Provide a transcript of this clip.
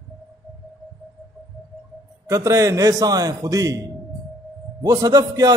कतरे नेसां खुदी वो सदफ क्या।